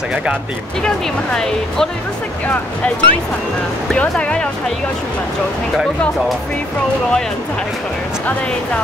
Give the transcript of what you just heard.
一間店。呢間店係我哋都識㗎，Jason 啊。如果大家有睇呢個全民造星，嗰個 free flow 嗰個人就係佢。我哋就。